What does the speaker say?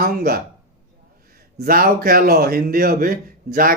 যাও খেলো, হিন্দি হবে যা।